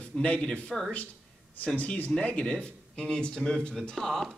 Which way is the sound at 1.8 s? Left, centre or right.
Left.